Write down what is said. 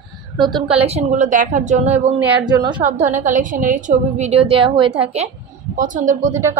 নতুন কালেকশনগুলো দেখার জন্য এবং নেয়ার জন্য। সব ধরনের কালেকশনেরই ছবি ভিডিও দেওয়া হয়ে থাকে। পছন্দের প্রতিটা।